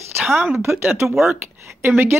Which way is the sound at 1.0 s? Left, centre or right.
Right.